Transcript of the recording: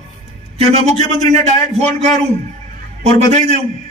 कि मैं मुख्यमंत्री ने डायरेक्ट फोन करूं और बधाई दूं।